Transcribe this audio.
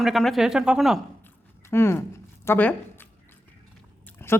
কামড়ে কামড়ে খেয়েছেন কখনো? তবে।